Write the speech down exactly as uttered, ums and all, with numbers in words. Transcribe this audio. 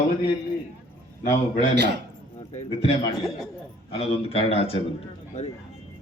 ಅವಧಿಯಲ್ಲಿ ನಾವು ಬೆಳೆಯನ್ನ ಬಿತ್ತನೆ ಮಾಡಲಿಲ್ಲ ಅನ್ನೋದೊಂದು ಕಾರಣ ಆಚೆ ಬಂತು.